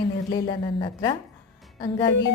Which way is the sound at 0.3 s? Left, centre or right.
Centre.